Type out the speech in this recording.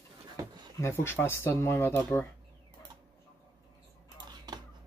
Mais faut que je fasse ça de moi, attends un peu.